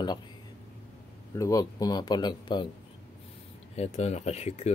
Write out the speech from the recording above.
Malaki. Luwag, pumapalagpag. Ito, nakasecure.